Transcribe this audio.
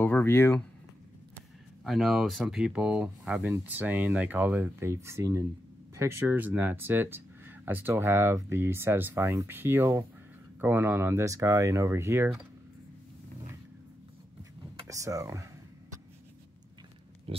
Overview. I know some people have been saying like all that they've seen in pictures and that's it. I still have the satisfying peel going on on this guy and over here. So just